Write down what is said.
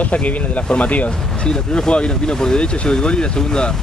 Que viene de las formativas. Sí, la primera jugada vino por derecha, llegó el gol y la segunda